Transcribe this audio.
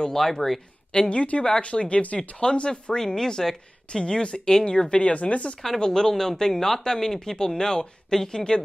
Library. And YouTube actually gives you tons of free music to use in your videos. And this is kind of a little known thing. Not that many people know that you can get